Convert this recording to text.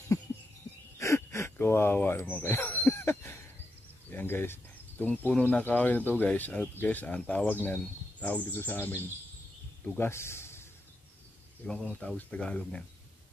Kawawa naman kayo. Yan guys. Itong puno na kahoy na to guys, at guys, ang tawag niyan, tawag dito sa amin, tugas. Ewan ko ang tawag sa Tagalog niyan.